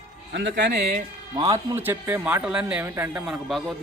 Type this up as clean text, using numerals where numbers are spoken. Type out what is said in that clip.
అందుకని మహాత్ములు చెప్పే మాటలన్నీ ఏమిటంటే మనకు భగవద్.